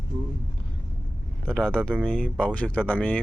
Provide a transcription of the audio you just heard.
तर आता तुम्ही पाहू शकतात आम्ही.